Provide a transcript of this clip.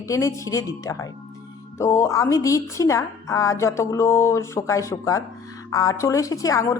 টেনে ছিঁড়ে দিতে হয়। তো আমি দিচ্ছি না, যতগুলো শুকায় শুকাক। আর চলে এসেছি আঙুর।